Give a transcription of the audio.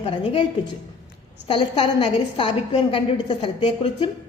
പറഞ്ഞു കേൾപ്പിച്ചു. തലസ്ഥാന നഗരി സ്ഥാപിക്കുവാൻ കണ്ടുപിടിച്ച സ്ഥലത്തെക്കുറിച്ചും.